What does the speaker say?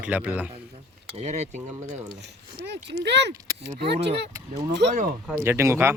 भेटले आपल्याला. चिंगम. जटिंगू खा.